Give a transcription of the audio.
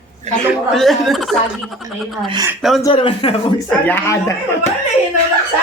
Kalong raw sa saging ako mailhan. Naman sa naman na akong istoryahan. Wala, hinalang.